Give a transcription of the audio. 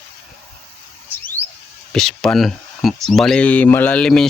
Pispan. Bali, malalim yung